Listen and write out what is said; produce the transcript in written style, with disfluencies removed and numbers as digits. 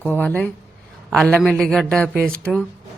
కోవాలి. అల్లం ఎల్లిగడ్డ పేస్టు.